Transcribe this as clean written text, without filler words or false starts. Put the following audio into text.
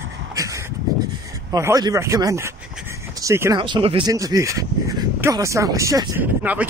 I highly recommend seeking out some of his interviews. God, I sound like shit. Navigate.